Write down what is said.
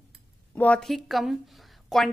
बहुत ही कम।